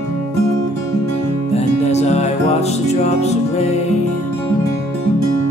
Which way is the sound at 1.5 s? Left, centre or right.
Centre.